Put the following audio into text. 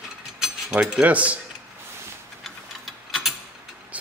Like this.